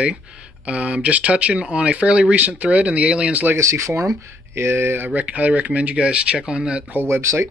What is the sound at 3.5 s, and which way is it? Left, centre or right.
Speech, right.